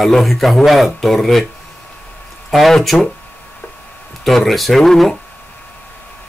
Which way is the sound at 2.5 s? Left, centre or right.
Centre.